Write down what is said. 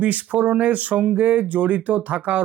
বিস্ফোরণের সঙ্গে জড়িত থাকার।